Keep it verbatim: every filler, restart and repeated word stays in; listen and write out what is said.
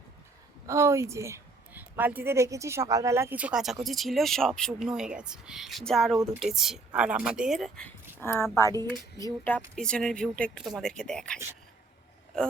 ওই যে বালতিতে রেখেছি, সকালবেলা কিছু কাচাকুচি ছিল, সব শুকনো হয়ে গেছে, যা রোদ উঠেছে। আর আমাদের বাড়ির ভিউটা, পেছনের ভিউটা একটু তোমাদেরকে দেখাই।